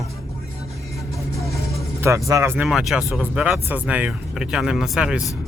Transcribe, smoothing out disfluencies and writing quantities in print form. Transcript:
Так, зараз нема часу розбиратися з нею. Притягнемо на сервіс.